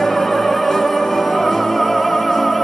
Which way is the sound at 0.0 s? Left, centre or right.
Centre.